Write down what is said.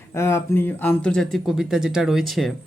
আপনি আন্তর্জাতিক কবিতা যেটা রয়েছে।